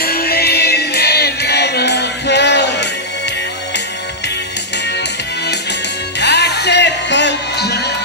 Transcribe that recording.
Believe they never could. I said, folks.